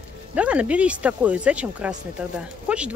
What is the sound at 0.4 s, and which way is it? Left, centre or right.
Speech, centre.